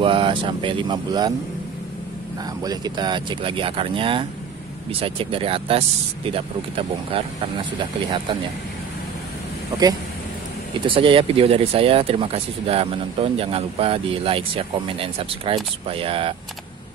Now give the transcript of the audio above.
2-5 bulan. Nah, boleh kita cek lagi akarnya. Bisa cek dari atas, tidak perlu kita bongkar karena sudah kelihatan ya. Oke, itu saja ya video dari saya. Terima kasih sudah menonton. Jangan lupa di like, share, comment, and subscribe supaya